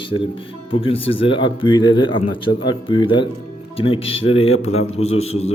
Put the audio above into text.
Bugün sizlere ak büyüleri anlatacağız. Ak büyüler yine kişilere yapılan huzursuzluk,